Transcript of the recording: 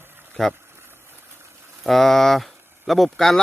ครับ ระบบการ